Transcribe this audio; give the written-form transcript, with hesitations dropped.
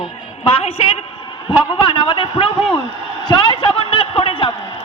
মাহেশের ভগবান আমাদের প্রভু, জয় জগন্নাথ করে যাব।